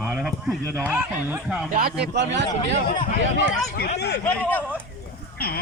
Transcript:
มาแล้วครับสุดยอดเปิดข้าม เดี๋ยวเจ็บก่อนนะเดี๋ยวเดี๋ยวพี่ เก็บได้ไหม